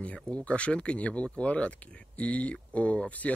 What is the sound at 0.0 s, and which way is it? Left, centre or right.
Speech, left.